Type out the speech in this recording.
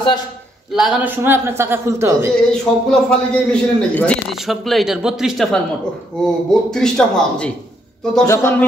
লাগানোর সময় আপনার চাকা খুলতে হবে। এই সবগুলো ফালি কি এই মেশিনের নাকি ভাই? জি জি, সবগুলো এটার 32টা ফাল মোট। ও 32টা ফাল। জি। তো যখন।